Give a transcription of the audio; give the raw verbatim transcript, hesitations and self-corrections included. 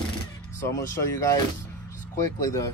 So I'm gonna show you guys just quickly the